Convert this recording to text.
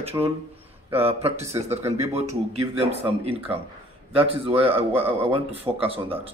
Practices that can be able to give them some income. That is where I want to focus on that.